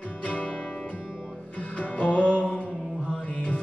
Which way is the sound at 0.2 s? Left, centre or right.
Left.